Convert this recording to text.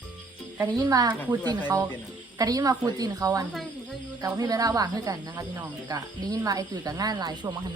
ก็ได้ยินมาครูจินเขาก็ได้ยินมาครูจินเขาอัน ก็บ่มีเวลาว่างคือกันนะคะพี่น้องก็ได้ยินว่าไอ้ตุ้ยก็งานหลายช่วงมาหัน